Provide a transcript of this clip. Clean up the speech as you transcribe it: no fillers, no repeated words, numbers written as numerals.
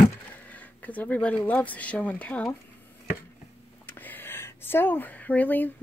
Because everybody loves a show and tell. So, really,